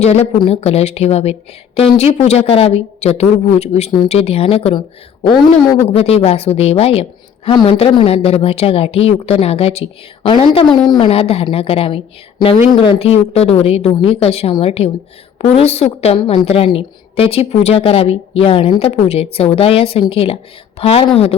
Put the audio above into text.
जलपूर्ण कलश ठेवावेत, त्यांची पूजा करावी. चतुर्भुज विष्णूंचे ध्यान करून ओम नमो भगवते वासुदेवाय हा मंत्र म्हणत दर्भाच्या गाठीयुक्त नागाची अनंत म्हणून मनात धारणा करावी. नवीन ग्रंथीयुक्त दोरे दोन्ही कलशांवर ठेवून पुरुष सुक्तम मंत्रांनी त्याची पूजा करावी. या अनंत पूजेत 14 या संख्येला फार महत्व.